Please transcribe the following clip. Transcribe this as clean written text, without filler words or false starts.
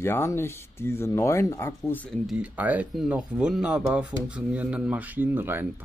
Ja nicht diese neuen Akkus in die alten, noch wunderbar funktionierenden Maschinen reinpacken.